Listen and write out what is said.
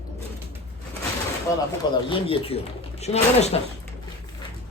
Bana bu kadar yem yetiyor. Şimdi arkadaşlar.